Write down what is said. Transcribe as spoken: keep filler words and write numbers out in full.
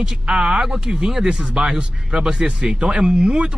A água que vinha desses bairros para abastecer. Então é muito